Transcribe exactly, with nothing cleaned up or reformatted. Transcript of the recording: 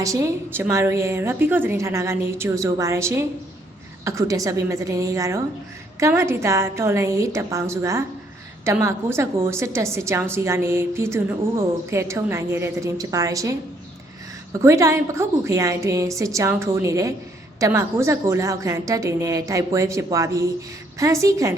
ရှင်ကျမတို့ရဲ့ Rapico သတင်းဌာနကနေကြိုဆိုပါရရှင်။အခုတင်ဆက်ပေးမယ့်သတင်းလေးကတော့ကမ္မဒေတာတော်လန်ရေးတပ်ပေါင်းစုကတမကိုးဆယ့်ကိုးစစ်တပ်စစ်ကြောင်းစီကနေပြည်သူနှစ်ဦးကိုကယ်ထုတ်နိုင်ခဲ့တဲ့သတင်းဖြစ်ပါရရှင်။မကွေးတိုင်းပခုက္ကူခရိုင်အတွင်းစစ်ကြောင်းထိုးနေတဲ့တမကိုးဆယ့်ကိုးလက်အောက်ခံတပ်တွေနဲ့တိုက်ပွဲဖြစ်ပွားပြီးဖမ်းဆီးခံ